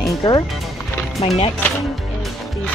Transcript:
Anchor. My next thing is these